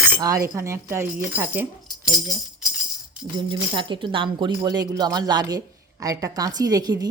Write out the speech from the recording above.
আর এখানে একটা ইয়ে থাকে, এই যে ঝুমঝুমি থাকে, একটু দাম করি বলে এগুলো আমার লাগে। আর একটা কাঁচি রেখে দিই।